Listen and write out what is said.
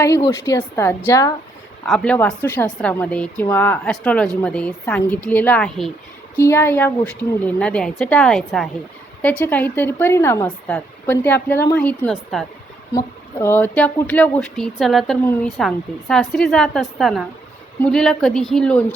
काही गोष्टी असतात ज्या आपल्या वास्तुशास्त्रामध्ये किंवा ॲस्ट्रॉलॉजीमध्ये सांगितलेलं आहे की या या गोष्टी मुलींना द्यायचं टाळायचं आहे. त्याचे काहीतरी परिणाम असतात, पण ते आपल्याला माहीत नसतात. मग त्या कुठल्या गोष्टी, चला तर मग मी सांगते. सासरी जात असताना मुलीला कधीही लोणचे.